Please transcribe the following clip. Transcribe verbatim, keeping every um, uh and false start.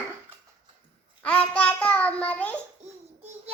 Ada tata mari.